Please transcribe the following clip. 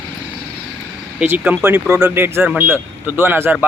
याची company product date जर म्हणलं तर 2000.